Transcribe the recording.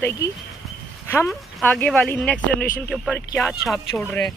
है कि हम आगे वाली नेक्स्ट जनरेशन के ऊपर क्या छाप छोड़ रहे हैं।